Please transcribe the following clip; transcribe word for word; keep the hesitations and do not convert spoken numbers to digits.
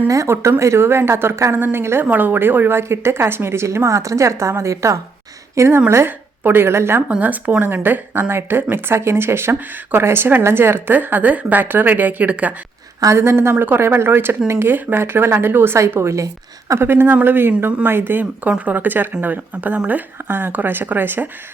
പിന്നെ ഒട്ടും എരിവ് വേണ്ടാത്തവർക്കാണെന്നുണ്ടെങ്കിൽ മുളക് പൊടി ഒഴിവാക്കിയിട്ട് കാശ്മീരി ചില്ലി മാത്രം ചേർത്താൽ മതി കേട്ടോ. ഇനി നമ്മൾ പൊടികളെല്ലാം ഒന്ന് സ്പൂണും കൊണ്ട് നന്നായിട്ട് മിക്സ് ആക്കിയതിന് ശേഷം കുറേശ്ശെ വെള്ളം ചേർത്ത് അത് ബാറ്റർ റെഡിയാക്കി എടുക്കുക. ആദ്യം തന്നെ നമ്മൾ കുറേ വെള്ളം ഒഴിച്ചിട്ടുണ്ടെങ്കിൽ ബാറ്ററി വല്ലാണ്ട് ലൂസായി പോവില്ലേ? അപ്പോൾ പിന്നെ നമ്മൾ വീണ്ടും മൈദയും കോൺഫ്ലോറൊക്കെ ചേർക്കേണ്ടി വരും. അപ്പോൾ നമ്മൾ കുറേശ്ശെ കുറേശ്ശെ.